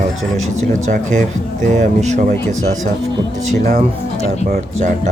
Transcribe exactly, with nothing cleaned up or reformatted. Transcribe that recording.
চলে এসেছিল চা খেতে। আমি সবাইকে চা সার্ভ করতেছিলাম। তারপর চাটা।